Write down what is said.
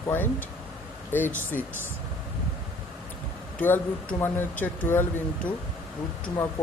.86। 12 root 2 মানে হচ্ছে 12 into root 2।